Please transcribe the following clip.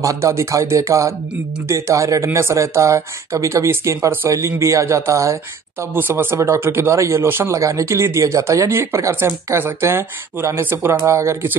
भद्दा दिखाई देता है, रेडनेस रहता है, कभी कभी स्किन पर स्वेलिंग भी आ जाता है, तब उस समस्या में डॉक्टर के द्वारा ये लोशन लगाने के लिए दिया जाता है। यानी एक प्रकार से हम कह सकते हैं पुराने से पुराना अगर किसी